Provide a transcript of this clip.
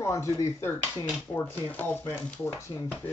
On to the 13-14 Ultimate and 14-15.